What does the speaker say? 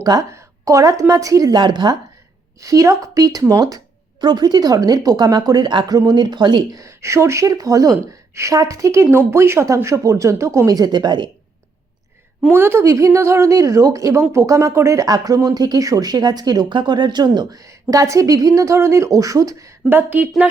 পোকা, করাতমাছির লার্ভা, হীরক পিঠ মথ প্রভৃতি ধরনের পোকামাকড়ের আক্রমণের ফলে সর্ষের ফলন 60 থেকে 90% পর্যন্ত কমে যেতে পারে। মূলত বিভিন্ন ধরনের রোগ এবং পোকামাকড়ের আক্রমণ থেকে সর্ষে গাছকে রক্ষা করার জন্য গাছে বিভিন্ন ধরনের ওষুধ বা কীটনাশক।